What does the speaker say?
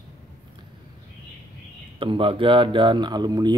Tembaga dan aluminium.